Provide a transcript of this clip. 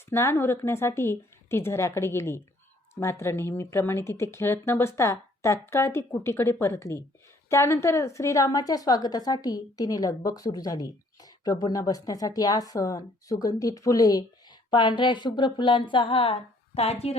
स्नान उरकण्यासाठी ती झऱ्याकडे गेली. मात्र नेहमीप्रमाणे तिथे खेळत न बसता तात्काळ ती कुटीकडे परतली. त्यानंतर श्रीरामाच्या स्वागतासाठी तिने लगबग सुरू झाली. प्रभूंना बसण्यासाठी आसन, सुगंधित फुले, पांढऱ्या शुभ्र फुलांचा हार, ताजी.